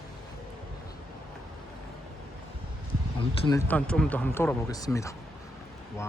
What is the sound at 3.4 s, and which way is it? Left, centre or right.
Speech, centre.